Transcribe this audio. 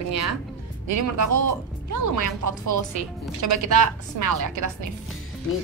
Jadi menurut aku ya lumayan thoughtful sih. Coba kita smell ya, kita sniff. Ini.